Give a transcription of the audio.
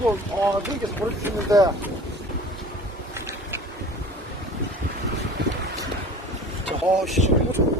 저희께서 보내주셨는데. 자, 씨, 이거.